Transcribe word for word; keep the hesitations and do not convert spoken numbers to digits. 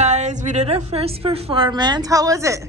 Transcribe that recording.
Guys, we did our first performance. How was it?